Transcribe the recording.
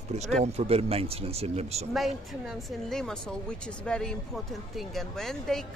But it's gone for a bit of maintenance in Limassol. Maintenance in Limassol, which is very important thing. And when they